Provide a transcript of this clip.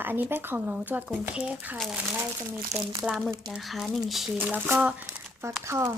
อันนี้เป็นของน้องจากกรุงเทพค่ะ อย่างแรกจะมีเป็นปลาหมึกนะคะ1ชิ้น แล้วก็ฟักทอง